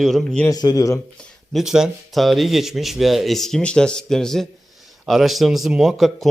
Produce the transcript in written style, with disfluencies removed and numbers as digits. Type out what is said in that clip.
Yine söylüyorum. Lütfen tarihi geçmiş veya eskimiş lastiklerinizi, araçlarınızı muhakkak.